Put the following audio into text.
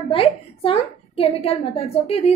By some chemical methods. Okay, these